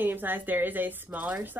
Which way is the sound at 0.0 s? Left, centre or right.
Right.